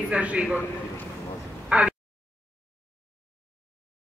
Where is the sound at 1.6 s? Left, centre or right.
Centre.